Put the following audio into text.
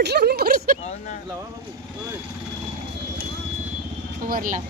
म्हटलं म्हणून भरोसा. वर लाव.